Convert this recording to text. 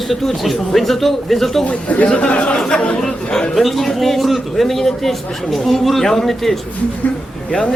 Конституцію. Він за то. Ви мені не тичте, шановний. Я вам не тичу. Я вам не